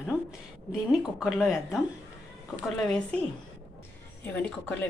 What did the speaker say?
దీన్ని కుక్కర్లో వేద్దాం. కుక్కర్లో వేసి ఇవన్నీ కుక్కర్లో.